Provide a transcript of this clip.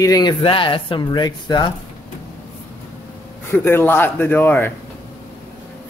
Eating is that? That's some rigged stuff. They locked the door.